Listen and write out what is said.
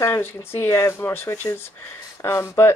As you can see, I have more switches, but